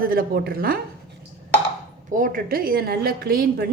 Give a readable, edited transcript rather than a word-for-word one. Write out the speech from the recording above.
இதில் போட்டுடலாம். போட்டுட்டு இதை நல்லா க்ளீன் பண்ணி.